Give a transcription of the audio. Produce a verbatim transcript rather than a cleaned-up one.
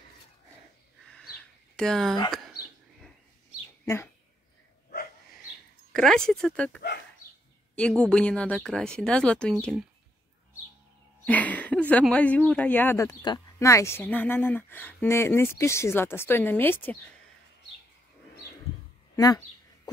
Так. На. Красится так. И губы не надо красить, да, Златунькин? Замазюра, яда така. На еще, на, на, на, на. Не, не спеши, Злата, стой на месте. На.